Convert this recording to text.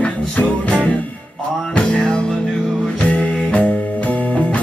Slow gin on Avenue J.